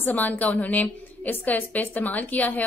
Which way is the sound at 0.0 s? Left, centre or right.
Left.